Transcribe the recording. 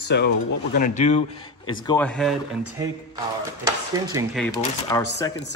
So what we're gonna do is go ahead and take our extension cables, our second